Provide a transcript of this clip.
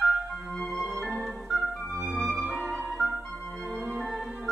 (no speech)